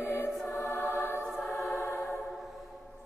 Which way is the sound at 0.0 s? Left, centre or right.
Left.